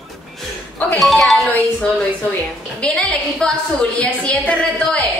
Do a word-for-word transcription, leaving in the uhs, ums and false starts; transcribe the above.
Ok, ya lo hizo, lo hizo bien. Viene el equipo azul y el siguiente reto es...